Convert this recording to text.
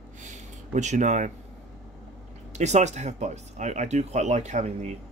Which, you know, it's nice to have both. I do quite like having the